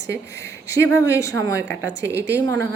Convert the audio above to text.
সেভাবে সময় কাটাচ্ছে, এটাই মনে হয়।